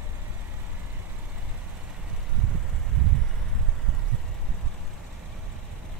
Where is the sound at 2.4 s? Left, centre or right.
Right.